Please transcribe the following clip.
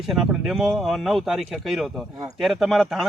છે ને આપણે ડેમો 9 તારીખે કર્યો હતો, ત્યારે તમારા ધાણા.